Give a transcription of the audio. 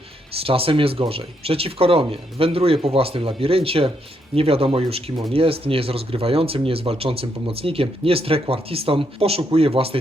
Z czasem jest gorzej. Przeciwko Romie wędruje po własnym labiryncie, nie wiadomo już, kim on jest, nie jest rozgrywającym, nie jest walczącym pomocnikiem, nie jest trekwartistą, poszukuje własnej